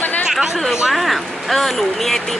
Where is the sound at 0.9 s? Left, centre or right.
Centre.